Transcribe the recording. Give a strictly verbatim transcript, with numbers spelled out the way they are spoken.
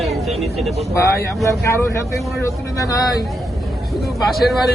ভাই, আমরা কারোর সাথে কোনো শত্রুতা নাই, শুধু বাঁশের বাড়ি।